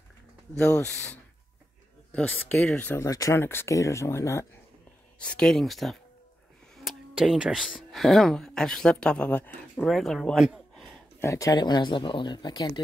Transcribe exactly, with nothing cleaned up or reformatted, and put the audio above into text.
Those, those skaters, the electronic skaters and whatnot. Skating stuff. Dangerous. I've slipped off of a regular one. I tried it when I was a little bit older. If I can't do